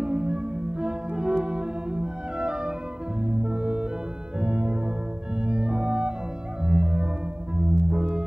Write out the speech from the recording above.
(no speech)